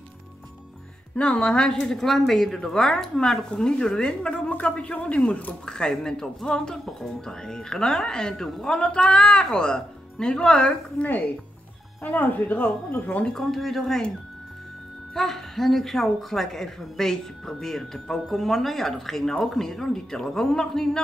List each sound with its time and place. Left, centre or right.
1.1 s speech: left
1.7 s a woman's voice: centre; by 5.5 s left
5.7 s a woman's voice: centre
11.0 s speech: left
13.3 s speech: centre
15.1 s a woman's voice: centre